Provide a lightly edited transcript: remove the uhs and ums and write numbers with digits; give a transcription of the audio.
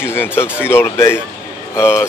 He's in tuxedo today.